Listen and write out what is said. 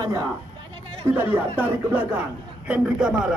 Kita lihat tarik ke belakang Henry Kamara.